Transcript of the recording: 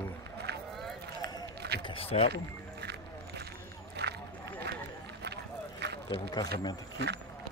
Do castelo. Teve um casamento aqui.